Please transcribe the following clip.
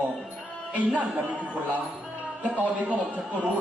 ไอ้นั่นแหละมันคือคนร้าย และตอนนี้ก็บอกฉันก็รู้